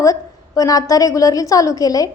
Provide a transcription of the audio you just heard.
पण आता रेग्युलरली चालू केलं आहे.